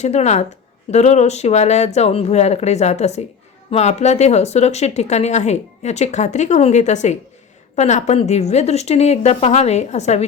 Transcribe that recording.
मच्छिंद्रनाथ दररोज शिवालयात जाऊन भुयाराकडे जात असे व आपला देह सुरक्षित ठिकाणी आहे याची खात्री करून घेत असे. पण आपण दिव्य दृष्टीने एकदा पाहावे असा.